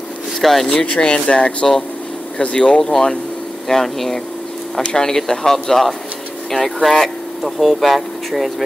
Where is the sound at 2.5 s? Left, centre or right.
Centre.